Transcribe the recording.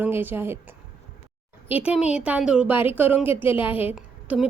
घ्यायचे आहेत. इथे मी तांदूळ बारीक करून घेतलेले आहेत. तुम्ही.